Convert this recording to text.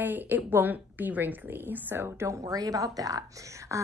It won't be wrinkly, so don't worry about that.